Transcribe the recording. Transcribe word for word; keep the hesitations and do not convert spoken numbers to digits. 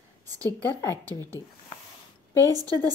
Sticker activity. Paste the